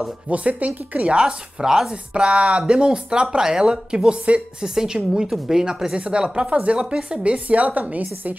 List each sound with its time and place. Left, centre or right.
0.3 s a woman's voice: right
1.1 s speech: centre
2.1 s a woman's voice: right